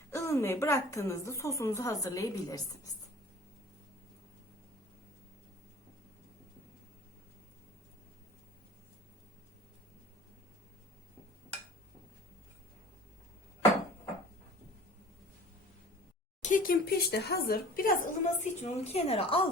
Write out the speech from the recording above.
Ilınmayı bıraktığınızda sosunuzu hazırlayabilirsiniz. Kekim pişti, hazır. Biraz ılıması için onu kenara aldım.